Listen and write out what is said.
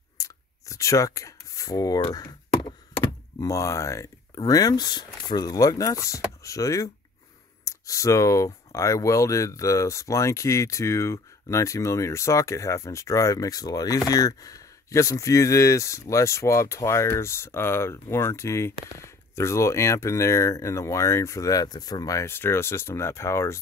The chuck for my rims for the lug nuts, I'll show you. So I welded the spline key to a 19 millimeter socket, half inch drive, makes it a lot easier. You got some fuses, Les Schwab tires, warranty. There's a little amp in there and the wiring for that, for my stereo system that powers